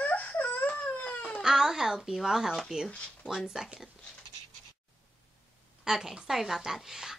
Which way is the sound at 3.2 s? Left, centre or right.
Left.